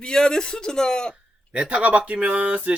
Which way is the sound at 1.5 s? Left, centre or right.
Right.